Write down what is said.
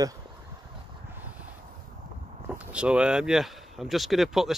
So yeah, I'm just going to put this.